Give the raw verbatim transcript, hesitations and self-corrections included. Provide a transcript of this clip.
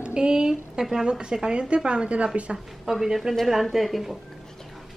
Y esperamos que se caliente para meter la pizza. Olvidé prenderla antes de tiempo.